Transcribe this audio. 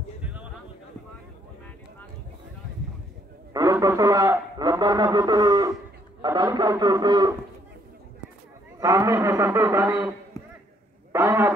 नीरज बसोला लंबा न होते हुए अदालत की ओर से सामने है संतोष दानी, बाएं हाथ।